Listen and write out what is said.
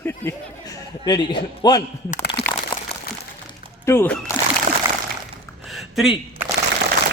Ready, 1 2 3.